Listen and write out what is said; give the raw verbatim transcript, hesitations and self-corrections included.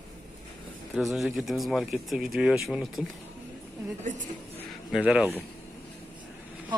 Biraz önce girdiğimiz markette videoyu açmayı unuttun. Evet. Neler aldın?